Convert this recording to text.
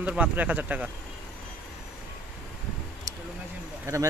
মাত্র 1000 টাকা। এটা।